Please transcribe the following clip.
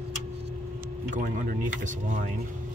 Going underneath this line.